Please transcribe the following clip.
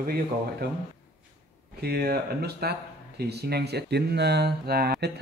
Đối với yêu cầu hệ thống, khi ấn nút Start thì xi lanh sẽ tiến ra hết.